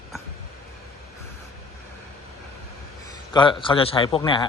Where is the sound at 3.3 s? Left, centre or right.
Centre.